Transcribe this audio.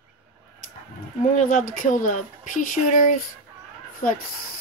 I'm only allowed to kill the Peashooters. Let's